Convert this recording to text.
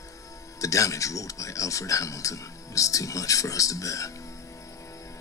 The damage wrought by Alfred Hamilton was too much for us to bear.